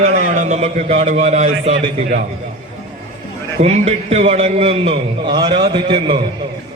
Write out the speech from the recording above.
നമുക്ക് കാണുവാനായി സാധിക്കുക. കുമ്പിട്ട് വണങ്ങുന്നു, ആരാധിക്കുന്നു.